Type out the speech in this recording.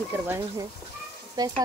करवाए हैं पैसा।